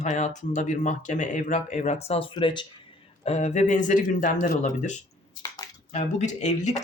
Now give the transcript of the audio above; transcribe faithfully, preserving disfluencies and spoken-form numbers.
Hayatında bir mahkeme, evrak, evraksal süreç ve benzeri gündemler olabilir. Bu bir evlilik.